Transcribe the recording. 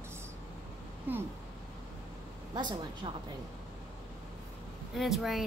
Unless I went shopping. And it's raining.